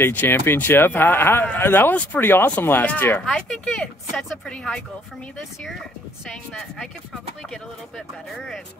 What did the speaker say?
State championship. That was pretty awesome last year. I think it sets a pretty high goal for me this year, saying that I could probably get a little bit better and